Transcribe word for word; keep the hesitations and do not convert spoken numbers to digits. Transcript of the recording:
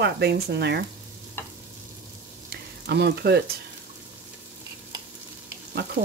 White beans in there. I'm gonna put my corn.